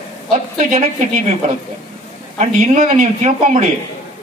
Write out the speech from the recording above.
10 ಜನಕ್ಕೆ TB ಬರುತ್ತೆ. And ಇನ್ನೊಂದು ನೀವು ತಿಳ್ಕೊಂಬಿಡಿ.